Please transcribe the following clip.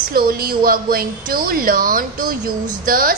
Slowly you are going to learn to use the